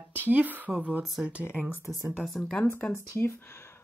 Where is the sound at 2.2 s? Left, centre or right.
Centre.